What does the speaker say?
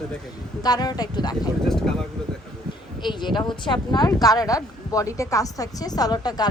গারারাটা একটু দেখাই। জাস্ট কালারগুলো দেখাবো। এই যে এটা হচ্ছে আপনার গারারা, বডিতে কাজ থাকছে, সালোয়ারটা।